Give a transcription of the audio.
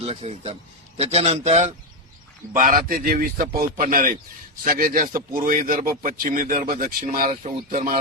लक्षात घ्यायचा. त्याच्यानंतर 12 ते जे 20चा पाऊस पडणार आहे, सगळ्यात जास्त पूर्व विदर्भ, पश्चिम विदर्भ, दक्षिण महाराष्ट्र, उत्तर महाराष्ट्र.